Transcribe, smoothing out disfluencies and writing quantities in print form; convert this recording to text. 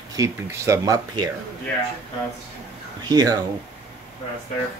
Keeping some up here. Yeah, that's You know. That's their.